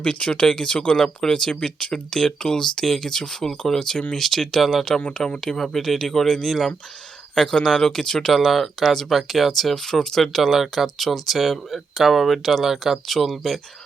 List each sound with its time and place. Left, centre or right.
0.0 s speech: left
0.4 s speech: left; by 6.7 s centre
7.3 s speech: left
8.4 s speech: centre
9.7 s speech: centre
10.2 s speech: centre